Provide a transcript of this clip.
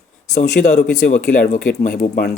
संशयित आरोपीचे वकील ॲडव्होकेट मेहबूब बांड.